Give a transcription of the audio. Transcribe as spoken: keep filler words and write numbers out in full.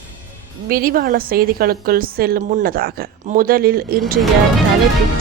விரிவான செய்திகளுக்குள் செல்லும் முன்னதாக முதலில் இன்றைய தலைப்புச்.